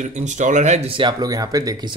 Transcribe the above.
Installer है जिसे आप लोग यहाँ पे देख ही सकते।